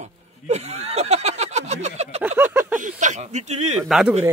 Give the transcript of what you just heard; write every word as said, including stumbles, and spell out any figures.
딱 느낌이. 나도 그래.